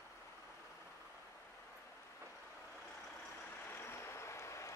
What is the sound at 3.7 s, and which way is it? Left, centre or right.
Vehicle, left.